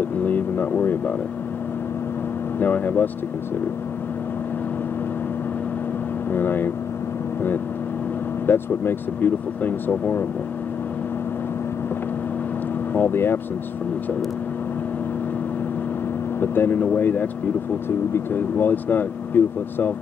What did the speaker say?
And leave and not worry about it. Now I have us to consider. And that's what makes a beautiful thing so horrible. All the absence from each other. But then in a way that's beautiful too, because, well, it's not beautiful itself,